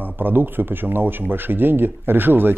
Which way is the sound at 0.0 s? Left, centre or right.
Right.